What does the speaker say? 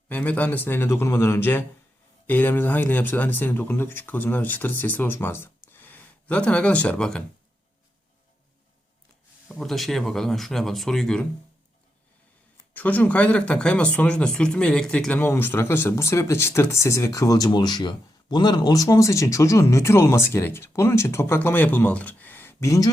Mehmet annesinin eline dokunmadan önce eylemleri hangilerini yapsaydı annesinin eline dokunduğunda küçük kıvılcımlar ve çıtırtı sesleri oluşmazdı. Zaten arkadaşlar bakın. Burada şeye bakalım. Ben şunu yapalım. Soruyu görün. Çocuğun kaydıraktan kayması sonucunda sürtünme ile elektriklenme olmuştur arkadaşlar. Bu sebeple çıtırtı sesi ve kıvılcım oluşuyor. Bunların oluşmaması için çocuğun nötr olması gerekir. Bunun için topraklama yapılmalıdır. Birinci